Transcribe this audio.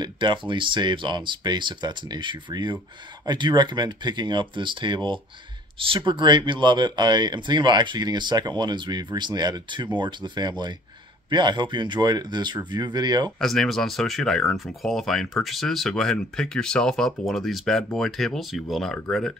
It definitely saves on space if that's an issue for you. I do recommend picking up this table. Super great, we love it. I am thinking about actually getting a second one as we've recently added two more to the family. But yeah, I hope you enjoyed this review video. As an Amazon associate, I earn from qualifying purchases, so go ahead and pick yourself up one of these bad boy tables. You will not regret it.